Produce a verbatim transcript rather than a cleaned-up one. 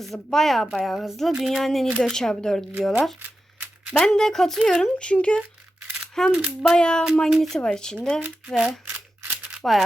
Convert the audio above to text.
Hızlı, baya baya hızlı. Dünyanın en iyi dört çarpı dördü diyorlar. Ben de katılıyorum çünkü hem baya magneti var içinde ve baya.